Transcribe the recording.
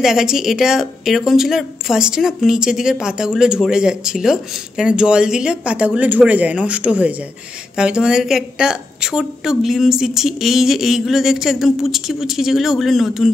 দেখাচ্ছি, এটা এরকম ছিল। আর ফার্স্টে না নিচের দিকের পাতাগুলো ঝরে যাচ্ছিলো, কেন জল দিলে পাতাগুলো ঝরে যায়, নষ্ট হয়ে যায়। তো আমি তোমাদেরকে একটা ছোট্ট গ্লিমস দিচ্ছি। এই যে এইগুলো দেখছো একদম পুচকি পুচকি যেগুলো, ওগুলো নতুন।